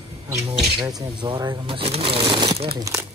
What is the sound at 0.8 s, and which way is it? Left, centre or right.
Speech, centre.